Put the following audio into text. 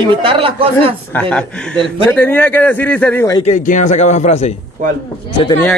Imitar las cosas del Se tenía que decir y se dijo. ¿Quién ha sacado esa frase? ¿Cuál? Se tenía.